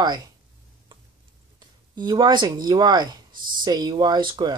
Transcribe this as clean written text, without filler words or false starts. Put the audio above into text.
y，2y 乘2y，4y square。